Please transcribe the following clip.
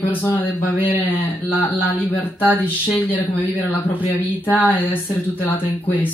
Persona debba avere la libertà di scegliere come vivere la propria vita ed essere tutelata in questo.